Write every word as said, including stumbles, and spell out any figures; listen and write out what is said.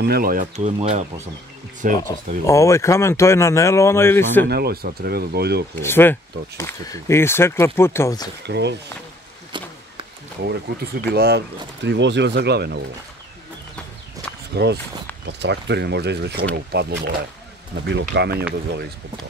Nelo, ja tu je moja, pošto sam cevce stavila. A ovaj kamen, to je na Nelo, ono ili se... Sve na Nelo i sad treba da dojde oko Sve? To čisto tu. I sekla put ovde. Skroz. Ovo reku, tu su bila tri vozila za glave na ovo. Skroz, pa traktori ne može da izveći ono upadlo dole. Na bilo kamenje odozgole ispod to.